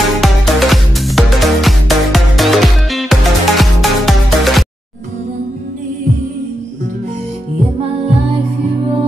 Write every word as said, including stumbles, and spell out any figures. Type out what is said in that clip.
In my life, you're